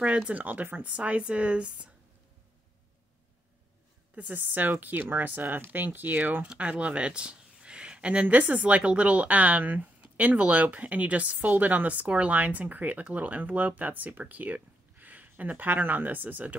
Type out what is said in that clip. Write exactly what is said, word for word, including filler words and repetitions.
Spreads in all different sizes. This is so cute, Marissa. Thank you. I love it. And then this is like a little um, envelope, and you just fold it on the score lines and create like a little envelope. That's super cute. And the pattern on this is adorable.